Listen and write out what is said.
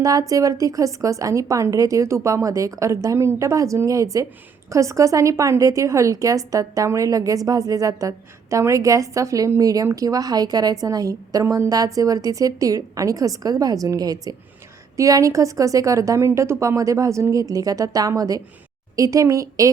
आचेवरती खसखस आणि पांढरे तीळ तुपामध्ये एक अर्धा मिनटं भाजून घ्यायचे. खसखस आणि पांढरे तीळ हलके असतात, त्यामुळे लगेच भाजले जातात. त्यामुळे गॅसचा फ्लेम मीडियम किंवा हाय करायचा नाही, तर मंद आचेवरतीच हे तीळ आणि खसखस भाजून घ्यायचे. तीळ आणि खसखस एक अर्धा मिनटं तुपामध्ये भाजून घेतली का आता त्यामध्ये इथे मी एक